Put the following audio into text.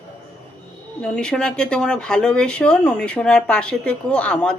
ননীসোনাকে তোমরা ভালোবেসো, ননীসোনার পাশে থেকো। আমাদের।